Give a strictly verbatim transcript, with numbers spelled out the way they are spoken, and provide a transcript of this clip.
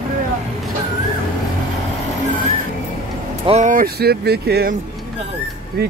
Oh shit, we came. We